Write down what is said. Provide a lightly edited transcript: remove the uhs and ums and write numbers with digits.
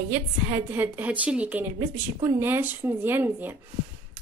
هادشي اللي كاين البنات باش يكون ناشف مزيان مزيان.